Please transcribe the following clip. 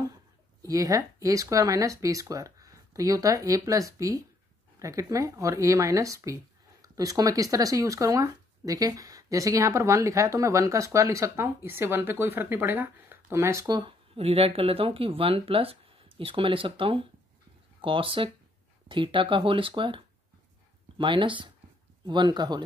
ये है a square minus b square, तो ये होता है ए plus B bracket में और ए माइनस बी। तो इसको मैं किस तरह से यूज़ करूँगा, देखिए जैसे कि यहाँ पर 1 लिखा है तो मैं 1 का स्क्वायर लिख सकता हूँ, इससे 1 पे कोई फ़र्क नहीं पड़ेगा। तो मैं इसको रीराइट कर लेता हूँ कि 1 प्लस इसको मैं लिख सकता हूँ कॉसेक थीटा का whole square minus 1 का होल।